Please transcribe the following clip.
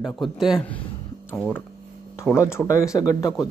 गड्ढा खोदते हैं और थोड़ा छोटा ऐसा गड्ढा खोद।